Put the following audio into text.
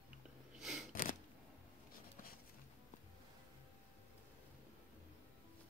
(no speech)